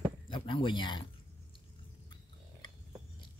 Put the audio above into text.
Lóc đắng quê nhà.